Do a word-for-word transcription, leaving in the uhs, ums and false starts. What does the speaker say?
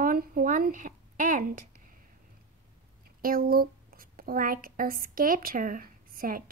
On one end. "It looks like a scepter," said.